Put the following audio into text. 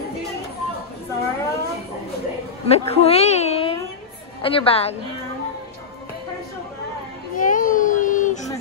Zara. McQueen. And your bag. Yay!